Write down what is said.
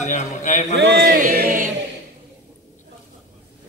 Ma allora.